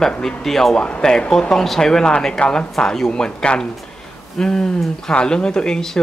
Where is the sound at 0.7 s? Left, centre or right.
Centre.